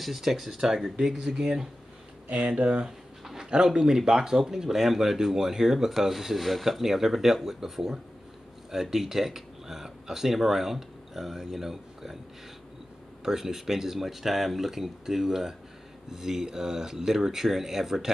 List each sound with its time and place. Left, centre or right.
0.0 s speech: centre
2.4 s speech: right; by 12.2 s centre
13.2 s speech: centre